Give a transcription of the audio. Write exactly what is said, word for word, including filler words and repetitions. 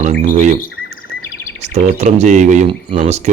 വണങ്ങുകയും സ്തോത്രം ചെയ്യുകയും നമസ്കരിക്കുകയും.